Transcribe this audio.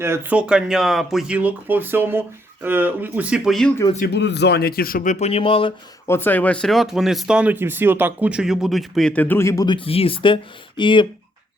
Цокання поїлок по всьому. Усі поїлки оці будуть зайняті, щоб ви понімали. Оцей весь ряд, вони стануть і всі отак кучею будуть пити, другі будуть їсти. І.